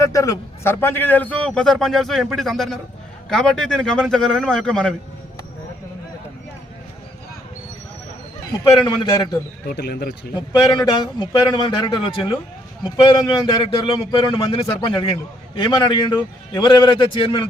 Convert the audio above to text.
డైరెక్టర్లు సర్పంచ్కి తెలుసు, ఉప సర్పంచ్ తెలుసు, ఎంపీటీస్ అందరున్నారు. కాబట్టి దీన్ని గమనించగలరని మా యొక్క మనవి. 32 మంది డైరెక్టర్లు. టోటల్ ఎంత వచ్చింది? 32 మంది డైరెక్టర్లు వచ్చిండ్రు. 32 మంది డైరెక్టర్లు 32 మందిని సర్పంచ్ అడిగిండు. ఏమని అడిగిండు? ఎవరెవరైతే చైర్మన్.